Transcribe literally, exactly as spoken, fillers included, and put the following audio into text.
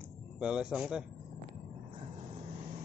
Lelesang teh.